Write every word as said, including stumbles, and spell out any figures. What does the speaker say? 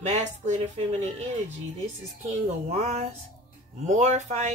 Masculine and feminine energy. This is King of Wands. More fire.